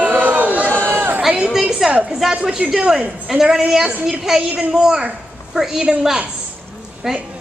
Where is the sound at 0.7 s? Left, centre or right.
Left.